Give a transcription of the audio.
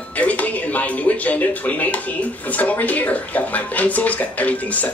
Everything in my new agenda 2019. Let's come over here. Got my pencils, got everything set.